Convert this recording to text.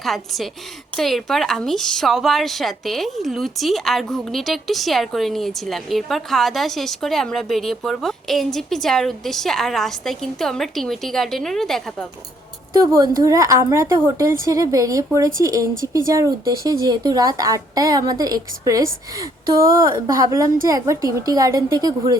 খাচ্ছে। তো এরপর আমি সবার সাথে লুচি আর ঘুগনিটা একটু শেয়ার করে নিয়েছিলাম। এরপর খাওয়া দাওয়া শেষ করে আমরা বেরিয়ে পড়ব এনজিপি যাওয়ার উদ্দেশ্যে। আর রাস্তায় কিন্তু আমরা টিমিটি গার্ডেনেরও দেখা পাবো। তো বন্ধুরা, আমরা তো হোটেল ছেড়ে বেরিয়ে পড়েছি এনজিপি যাওয়ার উদ্দেশ্যে। যেহেতু রাত 8টায় আমাদের এক্সপ্রেস, তো ভাবলাম যে একবার টিমিটি গার্ডেন থেকে ঘুরে।